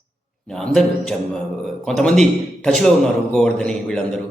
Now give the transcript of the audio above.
అందరూ కొంతమంది టచ్లో ఉన్నారు, గోవర్ధని వీళ్ళందరూ.